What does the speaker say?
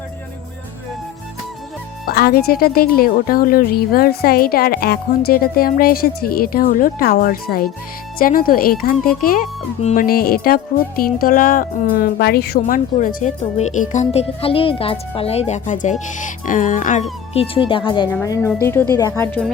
আগে যেটা দেখলে ওটা হলো রিভার সাইড, আর এখন যেটাতে আমরা এসেছি এটা হলো টাওয়ার সাইড। জানো তো এখান থেকে মানে এটা পুরো তিনতলা বাড়ির সমান করেছে, তবে এখান থেকে খালি ওই গাছপালাই দেখা যায়, আর কিছুই দেখা যায় না, মানে নদী টদি দেখার জন্য।